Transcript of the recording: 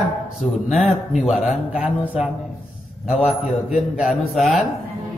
Sunat miwarang ka anu sanes, ngawakilkeun ka anu.